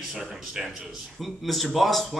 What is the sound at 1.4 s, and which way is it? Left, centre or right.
Speech, centre.